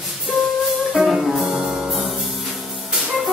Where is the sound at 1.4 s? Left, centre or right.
Centre.